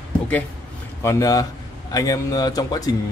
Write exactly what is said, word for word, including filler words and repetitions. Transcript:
Ok. Còn uh, anh em uh, trong quá trình.